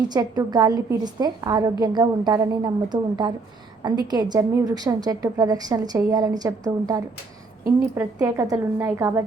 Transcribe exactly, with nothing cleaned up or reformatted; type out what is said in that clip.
ఈ చెట్టు గాలి పీలిస్తే ఆరోగ్యంగా ఉంటారని నమ్ముతూ ఉంటారు. అందుకే జమ్మి వృక్షం చెట్టు ప్రదక్షిణలు చేయాలని చెప్తూ ఉంటారు. ఇన్ని ప్రత్యేకతలు ఉన్నాయి కాబట్టి.